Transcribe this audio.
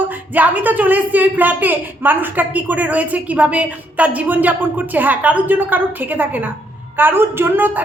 যে আমি তো চলে এসেছি ওই ফ্ল্যাটে, মানুষটা কী করে রয়েছে, কিভাবে তার জীবনযাপন করছে। হ্যাঁ, কারুর জন্য কারুর ঠেকে থাকে না, কারুর জন্য।